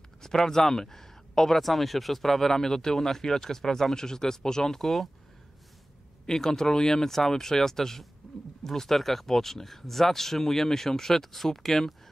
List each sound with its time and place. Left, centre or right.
0.5 s speech: centre
4.8 s speech: centre
6.2 s speech: centre
8.2 s wild animals: centre
8.6 s speech: centre